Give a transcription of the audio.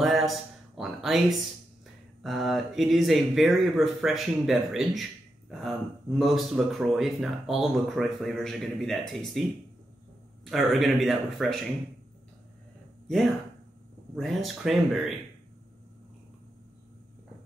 Glass, on ice. It is a very refreshing beverage. Most LaCroix, if not all LaCroix flavors, are going to be that tasty, or are going to be that refreshing. Yeah, Raspcranberry.